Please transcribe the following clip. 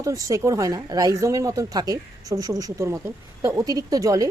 মতন শেকড় হয় না, রাইজোমের মতন থাকে, সরু সরু সুতোর মতন। তো অতিরিক্ত জলে